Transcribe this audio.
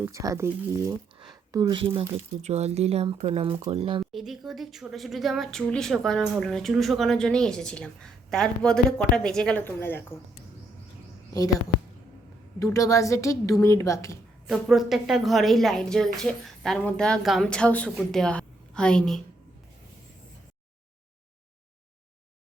ছাদে গিয়ে তুলসী মাকে একটু জল দিলাম, প্রণাম করলাম। এদিক ওদিক ছোটাছুটিতে আমার চুলই শোকানো হলো না, চুল শোকানোর জন্যই এসেছিলাম। তার বদলে কটা বেজে গেল তোমরা দেখো। এই দেখো, 2টো বাজতে ঠিক 2 মিনিট বাকি। তো প্রত্যেকটা ঘরেই লাইট জ্বলছে, তার মধ্যে গামছাও শুকুর দেওয়া হয়নি।